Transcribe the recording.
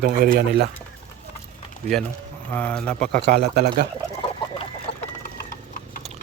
Itong area nila. Yan oh. Napakakalat talaga.